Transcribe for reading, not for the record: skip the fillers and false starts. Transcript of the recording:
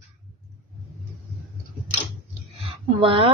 Wow.